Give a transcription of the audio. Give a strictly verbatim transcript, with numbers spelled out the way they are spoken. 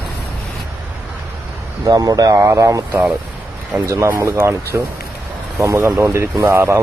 ഇത് നമ്മുടെ ആറാമത്തെ ആള്. അഞ്ചെണ്ണം നമ്മൾ കാണിച്ചു. നമ്മൾ കണ്ടുകൊണ്ടിരിക്കുന്ന ആറാം.